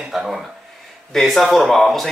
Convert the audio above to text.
Pentanona. De esa forma vamos a